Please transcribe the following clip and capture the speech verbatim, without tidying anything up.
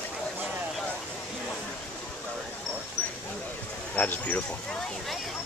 That is beautiful.